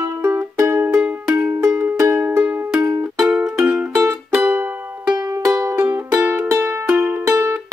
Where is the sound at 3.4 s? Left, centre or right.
Centre.